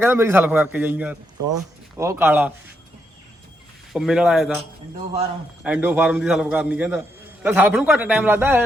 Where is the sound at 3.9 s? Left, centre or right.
Centre.